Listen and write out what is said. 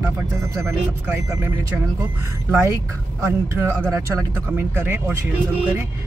फटाफट से सबसे पहले सब्सक्राइब कर लें मेरे चैनल को, लाइक एंड अगर अच्छा लगे तो कमेंट करें और शेयर ज़रूर करें।